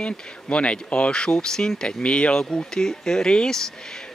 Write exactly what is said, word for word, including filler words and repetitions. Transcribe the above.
Van egy alsóbb szint, egy mélyalagúti rész.